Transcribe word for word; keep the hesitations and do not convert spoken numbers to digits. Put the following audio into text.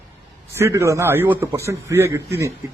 ಸೀಟ್ಗಳನ್ನ ಐವತ್ತು ಪರ್ಸೆಂಟ್ ಫ್ರೀಯಾಗಿ ಇಡ್ತೀನಿ.